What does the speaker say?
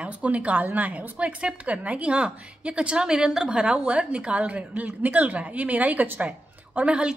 उसको निकालना है, उसको एक्सेप्ट करना है कि हाँ ये कचरा मेरे अंदर भरा हुआ है, निकल रहा है, ये मेरा ही कचरा है और मैं हल्की।